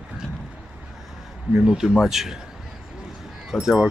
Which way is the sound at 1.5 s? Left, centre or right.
Centre.